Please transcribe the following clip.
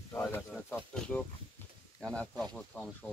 Ailəsinə çatdırdıq. Yəni ətraflı tanış olduq.